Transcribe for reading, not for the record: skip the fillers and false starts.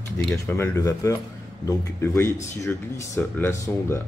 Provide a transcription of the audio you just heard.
Qui dégage pas mal de vapeur. Donc vous voyez, si je glisse la sonde